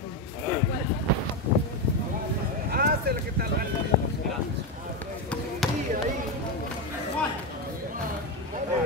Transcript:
Hácela que está. Ahí, ahí.